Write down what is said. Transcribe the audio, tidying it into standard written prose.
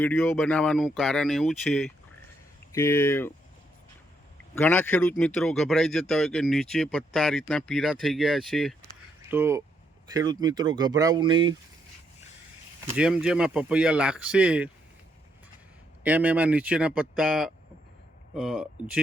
Video બનાવવાનું કારણ એવું છે કે ઘણા ખેડૂત મિત્રો ગભરાઈ જતા હોય કે નીચે પત્તા આ રીતના પીળા થઈ ગયા છે. તો ખેડૂત મિત્રો, ગભરાવું નહીં. જેમ જેમ આ પપૈયા લાગશે એમ એમાં નીચેના પત્તા જે